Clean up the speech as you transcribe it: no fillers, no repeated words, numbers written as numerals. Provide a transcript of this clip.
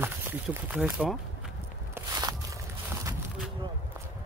이쪽부터 해서.